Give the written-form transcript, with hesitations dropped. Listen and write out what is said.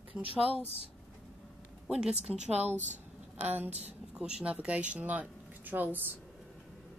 Controls, windlass controls, and of course your navigation light controls.